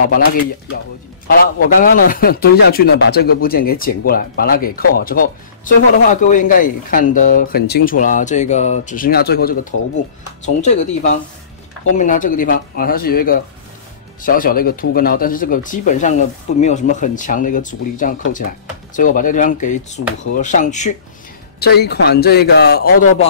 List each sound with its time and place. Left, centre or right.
1.2 s a man's voice: left